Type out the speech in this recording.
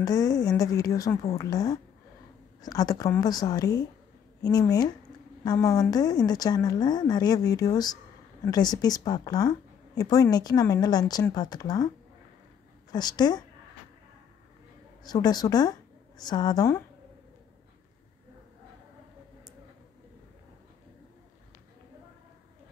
எந்த வீடியோஸும் போடல, அதுக்கு ரொம்ப சாரி. இனிமேல் நம்ம இந்த சேனலில் நிறைய videos and recipes பார்க்கலாம். இப்போது இன்றைக்கி நம்ம என்ன லஞ்சுன்னு பார்த்துக்கலாம். ஃபஸ்ட்டு சுட சுட சாதம்,